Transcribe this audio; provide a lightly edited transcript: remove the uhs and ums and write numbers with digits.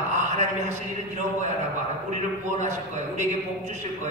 아, 하나님이 하실 일은 이런 거야 라고 알아요. 우리를 구원하실 거예요. 우리에게 복 주실 거예요.